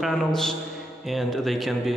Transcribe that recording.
Panels, and they can be